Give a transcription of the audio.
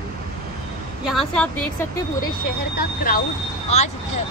यहाँ से आप देख सकते हैं पूरे शहर का क्राउड। आज।